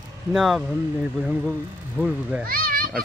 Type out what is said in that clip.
ना, अब हम नहीं बोले, हमको भूल गया।